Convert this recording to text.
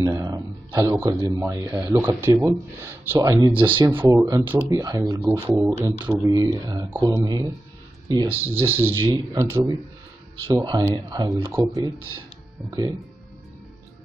Had occurred in my lookup table. So I need the same for entropy. I will go for entropy column here. Yes, this is G entropy. So I will copy it. Okay.